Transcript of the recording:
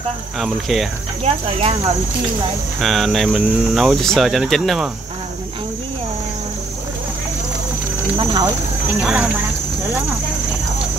À, mình khìa. Vớt rồi ra ngồi mình chiên lại. À, này mình nấu sơ cho nó chín đúng không? À, mình ăn với bánh hỏi. Nhỏ đâu mà lửa lớn không?